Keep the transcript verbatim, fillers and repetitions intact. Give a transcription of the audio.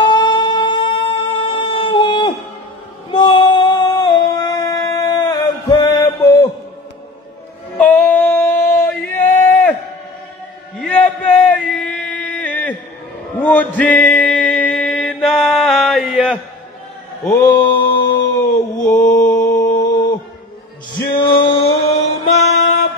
Mo nkwemo. Oh yeah, yebeyi wudinaya. Oh, wo Juma.